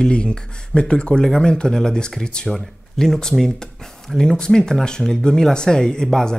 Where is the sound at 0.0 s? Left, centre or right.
Centre.